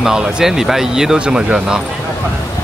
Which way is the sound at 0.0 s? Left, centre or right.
Centre.